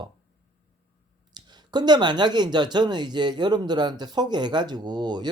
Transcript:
근데 만약에 이제 저는 이제 여러분들한테 소개해가지고.